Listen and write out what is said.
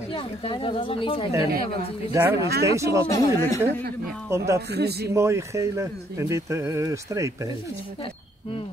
En daarom is deze wat moeilijker, omdat hij niet die mooie gele en witte strepen heeft.